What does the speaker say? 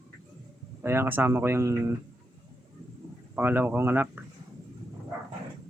Kaya kasama ko yung pangalawa kong anak.